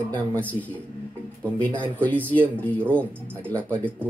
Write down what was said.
6 Masihi. Pembinaan Colosseum di Rom adalah pada